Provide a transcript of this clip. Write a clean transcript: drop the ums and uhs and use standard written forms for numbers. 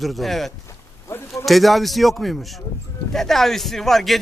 Evet. Tedavisi yok muymuş? Tedavisi var. Gece.